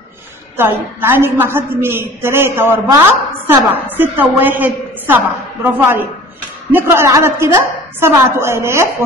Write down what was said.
طيب تعالى نجمع، خدت منين؟ 3 و4 7، 6 و1 7. برافو عليك. نقرأ العدد كده، 7000.